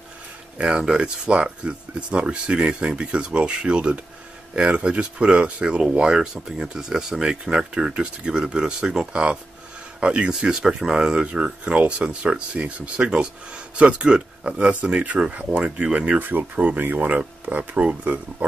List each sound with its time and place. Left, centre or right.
0.6 s speech: right
16.2 s speech: right
16.5 s speech: right